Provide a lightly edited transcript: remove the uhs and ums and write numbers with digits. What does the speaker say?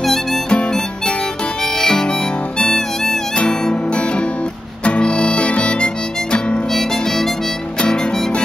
(no speech)